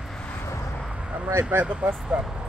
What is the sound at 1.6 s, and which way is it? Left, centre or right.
Speech, right.